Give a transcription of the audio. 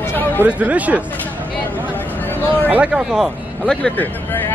But it's delicious. I like alcohol. I like liquor.